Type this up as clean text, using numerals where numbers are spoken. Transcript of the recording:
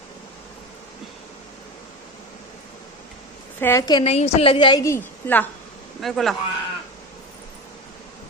फेंके नहीं, उसे लग जाएगी। ला मेरे को ला।